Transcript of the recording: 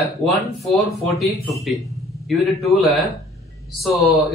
1, 4, 14, 15 unit 2ல. So.